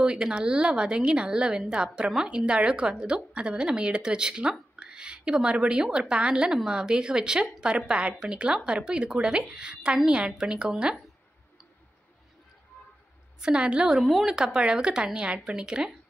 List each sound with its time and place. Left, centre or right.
0.0 s a woman's voice: centre
13.4 s a woman's voice: centre
13.8 s a woman's voice: centre